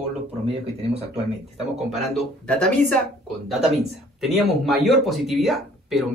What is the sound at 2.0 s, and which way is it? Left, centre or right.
Speech, centre.